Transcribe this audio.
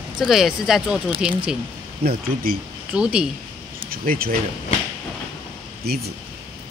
这个也是在做竹蜻蜓。那竹笛。竹笛。会吹的笛子。